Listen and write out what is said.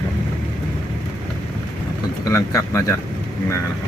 คนกำลังกลับมาจากนานะครับ